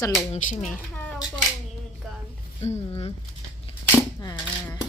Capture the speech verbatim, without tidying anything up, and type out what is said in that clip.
จะลงใช่ไหม ถ้าเราก็อย่างนี้เหมือนกัน อืม อ่า